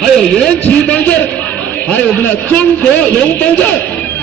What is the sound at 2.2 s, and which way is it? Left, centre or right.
A man's voice, left.